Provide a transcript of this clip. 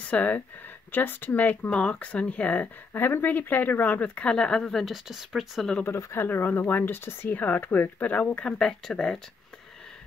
So just to make marks on here. I haven't really played around with color other than just to spritz a little bit of color on the one just to see how it worked, but I will come back to that.